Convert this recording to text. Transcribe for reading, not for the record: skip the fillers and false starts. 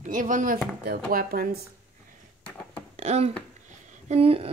Even with the weapons. And